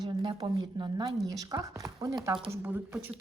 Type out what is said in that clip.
Непомітно на ніжках. Вони також будуть по